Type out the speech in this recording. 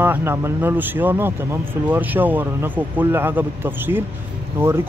إحنا عملنا له صيانة، تمام، في الورشة ووريناكم كل حاجة بالتفصيل. نوريكم.